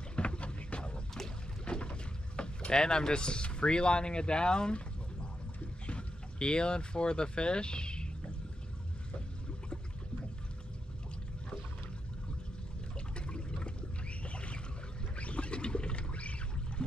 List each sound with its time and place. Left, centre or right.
0.1 s boat: left
1.7 s speech: left
5.9 s speech: left
13.1 s water: left
14.0 s boat: left
15.1 s duck: left